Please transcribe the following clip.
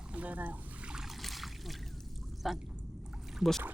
Lagay tayo. Saan? Boss.